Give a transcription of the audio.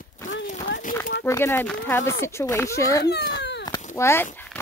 Mommy, let me walk. We're gonna have a situation. What?